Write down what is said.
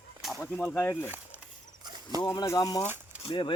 આ પછી મલખાય એટલે જો હમણાં ગામમાં બે ભાઈ.